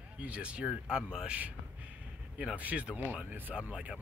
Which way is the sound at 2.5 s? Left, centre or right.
Right.